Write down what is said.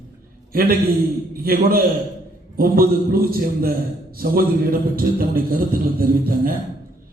இன்றைக்கு இங்கே கூட 9 குழுவை சேர்ந்த சகோதரிகள் இடம்பெற்று தன்னுடைய கருத்துக்களை தெரிவித்தாங்க.